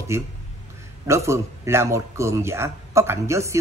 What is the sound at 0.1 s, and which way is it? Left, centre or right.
A man's voice, centre.